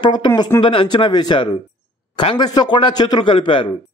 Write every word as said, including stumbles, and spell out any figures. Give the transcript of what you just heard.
ప్రభుత్వం వస్తుందని అంచనా వేశారు. కాంగ్రెస్తో కూడా చేతులు కలిపారు.